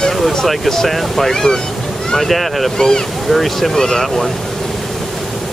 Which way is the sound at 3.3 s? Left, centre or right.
Centre.